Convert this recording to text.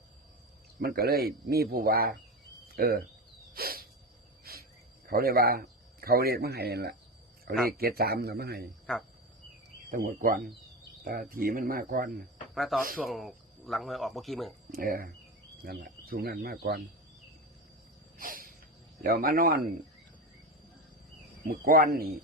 มันก็เลยมีผู้ว่า เออ เขาเลยว่า เขาเลขมาให้นั่นล่ะ เอาเลข 73 น่ะมาให้ ครับ ทั้งหมดก่อน แต่ที่มันมาก่อน มาตอนช่วงหลังหวยออกบ่กี่มื้อ เออ นั่นแหละ ช่วงนั้นมาก่อน แล้วมานอนมื้อก่อนนี่